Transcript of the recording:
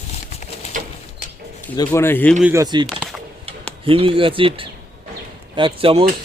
দেখুন humic acid 1 চামচ।